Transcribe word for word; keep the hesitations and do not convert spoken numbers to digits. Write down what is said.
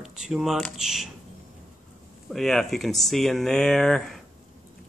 Too much. But yeah, if you can see in there,